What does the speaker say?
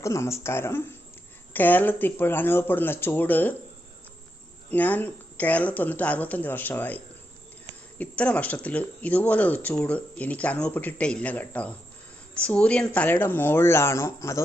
നമസ്കാരം. കേരളത്തിൽ ഇപ്പോൾ അനുഭവപ്പെടുന്ന ചൂട്, ഞാൻ കേരളത്തിൽ വന്നിട്ട് 65 വർഷമായി. ഇത്ര വർഷത്തിൽ ഇതുപോലൊരു ചൂട് എനിക്ക് അനുഭവപ്പെട്ടിട്ടേ ഇല്ല കേട്ടോ. സൂര്യൻ തലയുടെ മുകളിലാണോ അതോ